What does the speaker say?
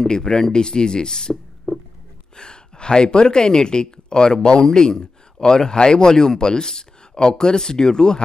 Different diseases. Hyperkinetic or bounding or high volume pulse occurs due to